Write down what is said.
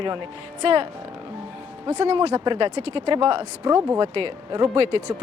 Це не можна передати, це тільки треба спробувати робити цю.